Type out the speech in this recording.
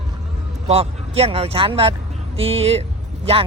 บอกเกี้ยงเอาชั้นว่าตีย่าง